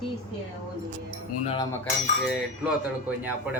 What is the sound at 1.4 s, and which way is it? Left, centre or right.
Cutlery, centre.